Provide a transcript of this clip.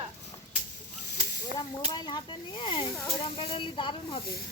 ওরা মোবাইল হাতে নিয়ে ওরম বেরোলি দারুণ হবে।